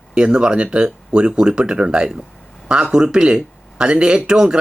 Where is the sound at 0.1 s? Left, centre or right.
Centre.